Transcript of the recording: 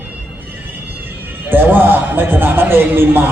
แต่ว่าในขณะนั้นเองมีหมา